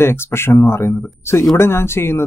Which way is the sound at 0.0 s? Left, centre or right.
Left.